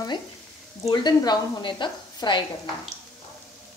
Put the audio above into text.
हमें golden brown होने तक फ्राई करना है।